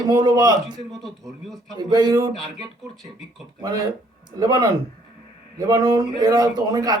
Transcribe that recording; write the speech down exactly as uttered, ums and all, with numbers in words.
মৌলবাদ, মসজিদের মতো ধর্মীয় স্থাপনা বেইরুট, টার্গেট করছে বিক্ষোভকারীরা। মানে লেবানন, লেবানন এরা তো অনেক।